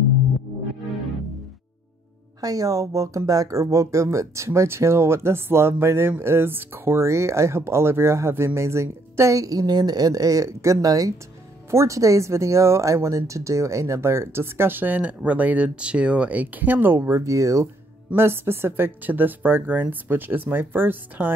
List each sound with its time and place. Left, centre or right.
2.4 s speech: right
11.7 s speech: right
17.1 s speech: right
18.1 s speech: right